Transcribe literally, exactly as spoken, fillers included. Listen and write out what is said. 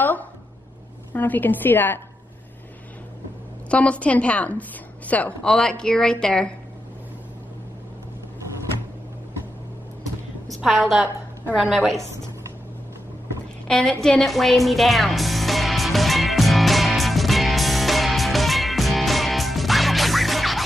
I don't know if you can see that. It's almost ten pounds. So all that gear right there was piled up around my waist. And it didn't weigh me down.